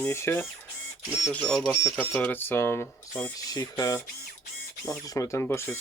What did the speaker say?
Się. Myślę, że oba sekatory są ciche. No chociaż mówię, ten Bosch jest